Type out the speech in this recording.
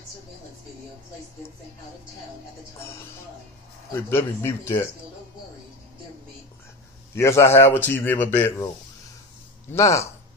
Surveillance video placed Vincent out of town at the time of the crime. Wait, let me mute that. Yes, I have a TV in my bedroom. Now,